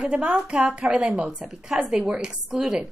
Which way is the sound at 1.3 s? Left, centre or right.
Centre.